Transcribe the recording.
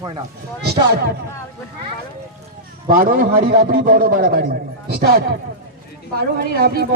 Start. 12 হাঁড়ি রাবড়ি বড় বাড়াবাড়ি। স্টার্ট। 12 হাঁড়ি রাবড়ি।